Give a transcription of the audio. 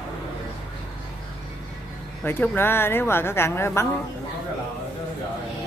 Rồi chút nữa nếu mà có cần nó bắn.